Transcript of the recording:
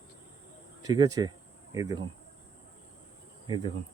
ঠিক আছে, এই দেখুন, এই দেখুন।